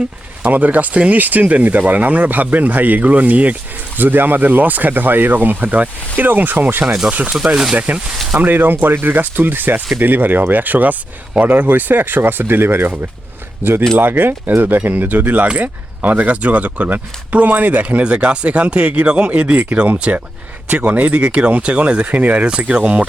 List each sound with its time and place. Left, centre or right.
0.4 s speech: right
6.8 s speech: centre
7.8 s speech: right